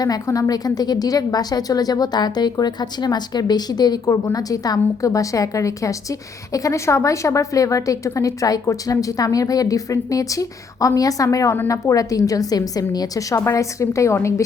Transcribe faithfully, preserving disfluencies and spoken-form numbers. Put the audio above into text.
এখন আমরা এখান থেকে ডিরেক্ট বাসায় চলে যাব। তাড়াতাড়ি করে খাচ্ছিলাম, আজকে আর বেশি দেরি করবো না, যেহেতু আম্মুকে বাসায় একা রেখে আসছি। এখানে সবাই সবার ফ্লেভারটা একটুখানি ট্রাই করছিলাম, যেহেতু আমি আর ভাইয়া ডিফারেন্ট নিয়েছি, অমিয়া, সামের, অনন্যা ওরা তিনজন সেম সেম নিয়েছে। সবার আইসক্রিমটাই অনেক বেশি।